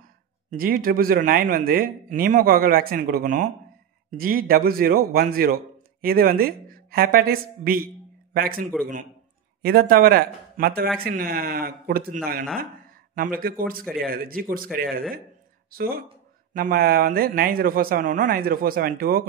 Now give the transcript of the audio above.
G0009 வந்து pneumococcal vaccine கொடுக்கணும். G0010 இது வந்து hepatitis B vaccine கொடுக்கணும். இதை தவிர மற்ற வேக்சின் கொடுத்துருந்தாங்கன்னா நம்மளுக்கு கோட்ஸ் கிடையாது, ஜி கோட்ஸ் கிடையாது. ஸோ நம்ம வந்து 90471 90472.